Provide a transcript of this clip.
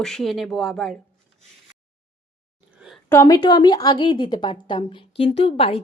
কষিয়ে নেব আবার। টমেটো আমি আগেই দিতে পারতাম, কিন্তু বাড়িতে।